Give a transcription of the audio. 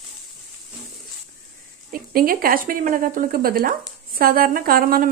நீங்கள் காஷ்மீரி மிளகாத்தூளுக்கு பதிலாக சாதாரண காரமான